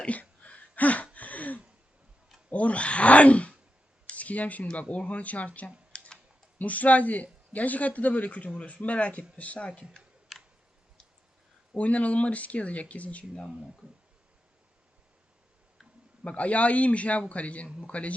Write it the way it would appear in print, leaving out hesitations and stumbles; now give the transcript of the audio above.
Heh. Orhan! Sikeceğim şimdi bak, Orhan'ı çağıracağım. Musrati. Gerçek hayatta da böyle kötü vuruyorsun. Merak etme, sakin. Oyundan alınma riski yazacak kesin şimdi amına koyayım. Bak ayağı iyiymiş ha bu kalecinin. Bu kaleci.